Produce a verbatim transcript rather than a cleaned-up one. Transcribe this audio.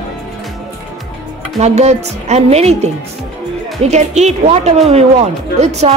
nuggets and many things. We can eat whatever we want. It's our